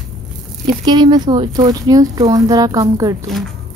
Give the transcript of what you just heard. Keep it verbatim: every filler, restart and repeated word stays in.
इसके भी मैं सो, सोच रही हूँ स्टोन ज़रा कम कर दूँ।